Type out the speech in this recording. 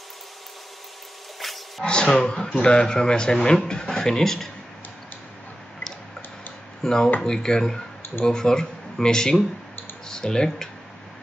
So diaphragm assignment finished. Now we can go for meshing. Select.